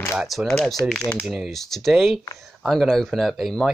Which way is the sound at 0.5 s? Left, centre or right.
Centre.